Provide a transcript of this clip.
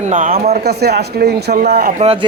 না, আমার কাছে আসলে ইনশাল্লাহ আপনারা যে।